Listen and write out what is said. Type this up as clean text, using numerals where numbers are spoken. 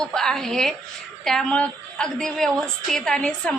आहे, त्यामुळं अगदी व्यवस्थित आणि.